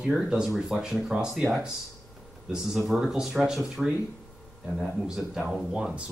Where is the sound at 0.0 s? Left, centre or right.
Centre.